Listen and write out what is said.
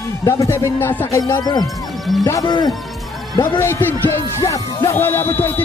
Number 7 nasa kay number 18, James Yap. Nakuha number 20.